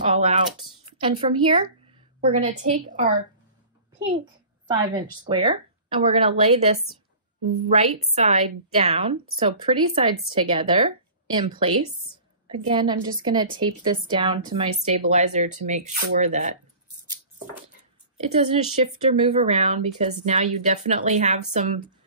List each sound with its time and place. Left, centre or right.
0.0 s a woman's voice: centre
4.6 s a woman's voice: centre
18.3 s a woman's voice: centre